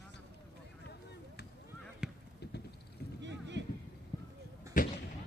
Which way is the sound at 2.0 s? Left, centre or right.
Centre.